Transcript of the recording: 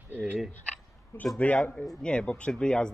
Nie, bo przed wyjazdem.